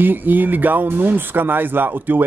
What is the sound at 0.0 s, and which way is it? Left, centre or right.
Speech, right.